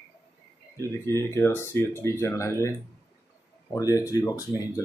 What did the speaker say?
ये देखिए 1080 HD channel है ये, और ये HD box में ही।